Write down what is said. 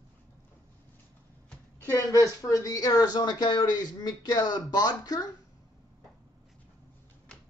Canvas for the Arizona Coyotes, Mikkel Boedker.